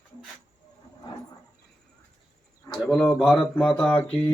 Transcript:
జై బోలో భారత్ మాతా కీ.